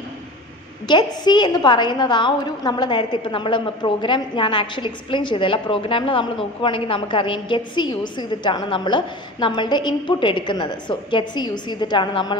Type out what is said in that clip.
Get C എന്ന് പറയുന്നത് ആ ഒരു നമ്മൾ നേരത്തെ ഇപ്പം നമ്മൾ പ്രോഗ്രാം ഞാൻ ആക്ച്വലി എക്സ്പ്ലെയിൻ ചെയ്തല്ല, പ്രോഗ്രാമിൽ നമ്മൾ നോക്കുവാണെങ്കിൽ നമുക്കറിയാം get C use ചെയ്തിട്ടാണ് നമ്മൾ നമ്മളുടെ ഇൻപുട്ട് എടുക്കുന്നത്. So get C use ചെയ്തിട്ടാണ് നമ്മൾ.